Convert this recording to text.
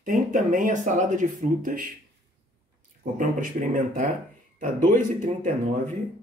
Tem também a salada de frutas, compramos para experimentar, tá R$ 2,39.